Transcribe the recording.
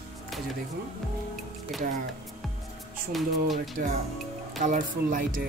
এই যে দেখুন, এটা সুন্দর একটা কালারফুল লাইটে।